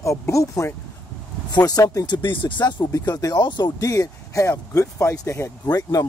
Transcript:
A blueprint for something to be successful, because they also did have good fights that had great numbers.